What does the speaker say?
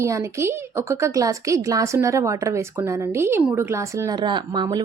బియ్యానికి ఒక్కొక్క గ్లాస్కి గ్లాసున్నర వాటర్ వేసుకున్నానండి. 3 గ్లాసులన్నర మామూలు.